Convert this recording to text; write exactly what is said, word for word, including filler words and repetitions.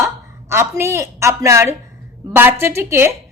আপনি আপনার বাচ্চাটিকে।